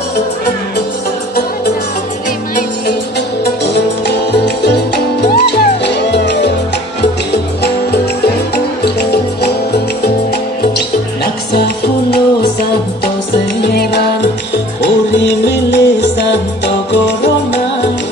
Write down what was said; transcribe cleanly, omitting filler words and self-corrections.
Naksa phulo santo sengeran, puri mile santo gorona.